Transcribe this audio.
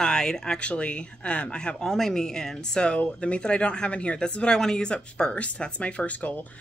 Actually, I have all my meat in. So the meat that I don't have in here, this is what I want to use up first. That's my first goal.